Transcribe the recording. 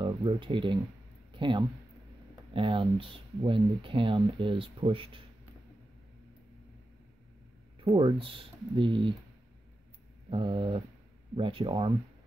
Rotating cam, and when the cam is pushed towards the ratchet arm,